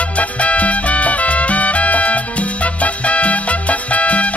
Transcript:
(no speech)